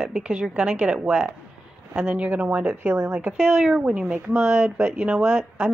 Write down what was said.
Because you're going to get it wet, and then you're going to wind up feeling like a failure when you make mud. But you know what? I